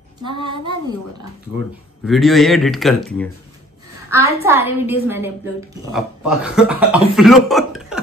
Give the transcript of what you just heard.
नहाना नहीं हो रहा। गुड। वीडियो ये एडिट करती हैं। आज सारे वीडियोस मैंने अपलोड किए। अपलोड।